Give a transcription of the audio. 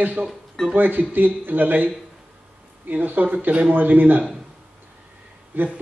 Eso no puede existir en la ley y nosotros queremos eliminarlo.